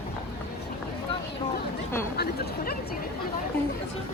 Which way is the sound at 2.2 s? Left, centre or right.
Left.